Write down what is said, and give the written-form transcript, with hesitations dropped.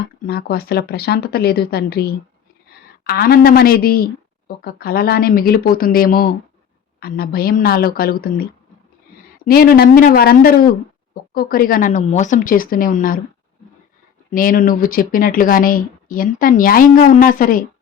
నాకు అసలు ప్రశాంతత లేదు తండ్రి. ఆనందం అనేది ఒక కలలానే మిగిలిపోతుందేమో అన్న భయం నాలో కలుగుతుంది. నేను నమ్మిన వారందరూ ఒక్కొక్కరిగా నన్ను మోసం చేస్తూనే ఉన్నారు. నేను నువ్వు చెప్పినట్లుగానే ఎంత న్యాయంగా ఉన్నా సరే.